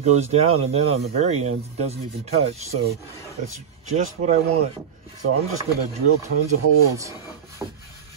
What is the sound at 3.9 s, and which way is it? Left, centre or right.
Speech, right.